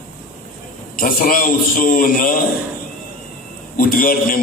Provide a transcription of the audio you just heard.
ದಸರಾ ಉತ್ಸವವನ್ನು ಉದ್ಘಾಟನೆ.